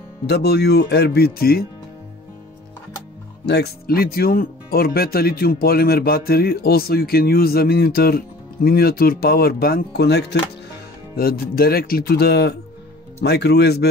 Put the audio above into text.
WRBT. Next, lithium or beta lithium polymer battery. Also, you can use a miniature power bank connected directly to the micro USB.